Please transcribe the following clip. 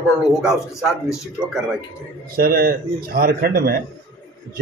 होगा उसके साथ निश्चित तौर कार्रवाई की जाएगी। सर, झारखंड में।